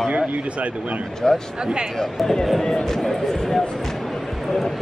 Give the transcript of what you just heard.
You decide the winner. I'm the judge. Okay.